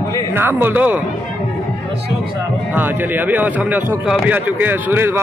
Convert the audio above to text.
नाम बोल दो। अशोक साहू। हाँ चलिए, अभी हमारे सामने अशोक साहब भी आ चुके हैं, सुरेश।